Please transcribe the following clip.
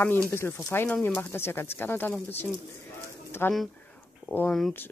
Ein bisschen verfeinern. Wir machen das ja ganz gerne da noch ein bisschen dran. Und